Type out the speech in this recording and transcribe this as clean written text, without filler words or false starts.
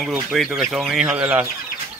Un grupito que son hijos de las.